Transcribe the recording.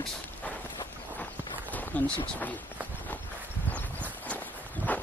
And 6B.